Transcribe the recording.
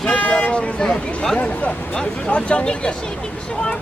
İki kişi var.